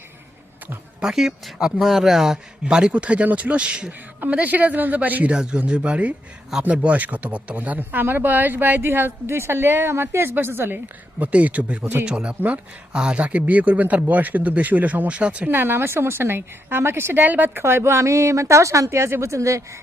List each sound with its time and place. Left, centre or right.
1.0 s speech: centre
4.3 s speech: right
5.3 s speech: centre; by 10.8 s right
11.2 s speech: right
15.4 s a woman's voice: right